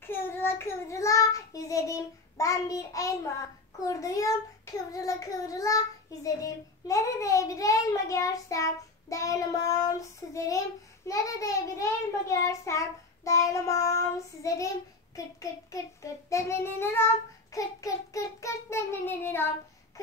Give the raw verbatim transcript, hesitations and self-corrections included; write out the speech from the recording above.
Kıvrıla kıvrıla yüzerim. Ben bir elma kurduyum. Kıvrıla kıvrıla yüzerim. Nerede bir elma görsem dayanamam süzerim. Nerede bir elma görsem dayanamam süzerim. Kırt kırt kırt kırt nenenenenam. Kırt kırt kırt kırt nenenenenam.